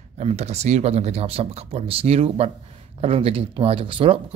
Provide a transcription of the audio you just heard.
Mynta ka sngi ruh ka don ka jinghap sap ka por mynsngi ruh bad ka don ka jingtwa jong ka surok.